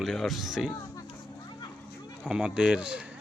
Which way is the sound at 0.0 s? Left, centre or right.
Centre.